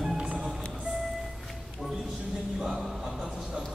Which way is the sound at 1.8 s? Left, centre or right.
Centre.